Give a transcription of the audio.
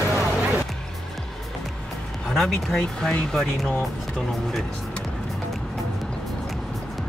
花火大会ばりの人の群れでしたね。